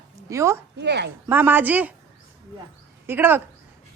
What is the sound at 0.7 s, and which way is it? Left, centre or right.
Speech, right.